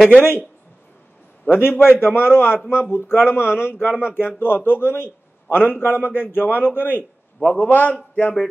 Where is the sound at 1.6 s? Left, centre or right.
Left.